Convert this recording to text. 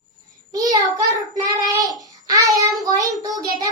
मी लवकर उठणार आहे. I am going to get.